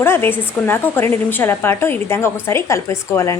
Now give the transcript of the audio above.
కూడా వేసేసుకున్నాక ఒక 2 నిమిషాల పాటు ఈ విధంగా ఒకసారి కలిపేసుకోవాలండి.